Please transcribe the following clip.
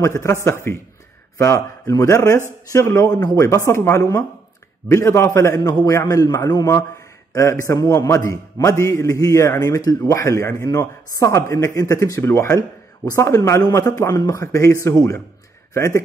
تترسخ فيه. فالمدرس شغله انه هو يبسط المعلومة، بالإضافة لأنه هو يعمل المعلومة بسموها muddy، muddy اللي هي يعني مثل وحل، يعني انه صعب انك انت تمشي بالوحل وصعب المعلومة تطلع من مخك بهي السهولة. فانت.